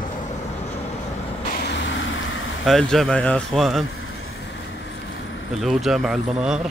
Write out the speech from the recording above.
هاي الجامع يا اخوان اللي هو جامع المنار.